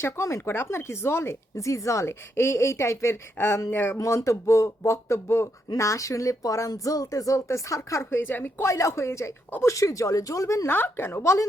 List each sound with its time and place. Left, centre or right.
0.0 s speech: left
0.4 s speech: left
3.9 s speech: left
8.3 s speech: left
8.6 s speech: left
10.7 s speech: left